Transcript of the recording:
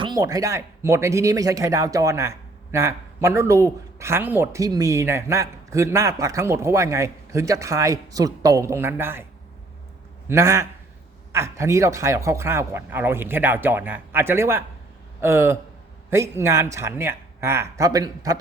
ทั้งหมดให้ได้ หมดในที่นี้ไม่ใช่แค่ดาวจรนะมันต้องดูทั้งหมดที่มีนะหน้าคือหน้าตักทั้งหมดเขาว่าไง ถึงจะทายสุดโต่งตรงนั้นได้ นะฮะ อ่ะทีนี้เราทายออกคร่าวๆก่อนเอาเราเห็นแค่ดาวจรนะอาจจะเรียกว่า เฮ้ยงานฉันเนี่ยถ้าเป็นถ้า